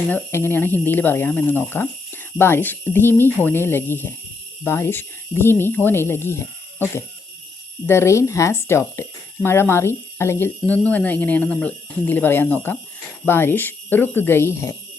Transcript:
എന്ന് എങ്ങനെയാണ് ഹിന്ദിയിൽ പറയാമെന്ന് നോക്കാം. ബാരിഷ് ധീമി ഹോനെ ലഗി ഹെ. ബാരിഷ് ധീമി ഹോനെ ലഗി ഹെ. Okay. The rain has stopped. മഴ മാറി അല്ലെങ്കിൽ നിന്നു എന്ന് എങ്ങനെയാണ് നമ്മൾ ഹിന്ദിയിൽ പറയാൻ നോക്കാം. ബാരിഷ് റുക്ക് ഗയി ഹെ.